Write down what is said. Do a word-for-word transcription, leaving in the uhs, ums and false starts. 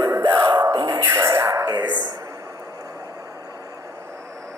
Now, The next stop is.